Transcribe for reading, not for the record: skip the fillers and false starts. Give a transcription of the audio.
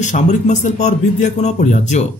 সামরিক muscle power বৃদ্ধি এখন অপরিহার্য।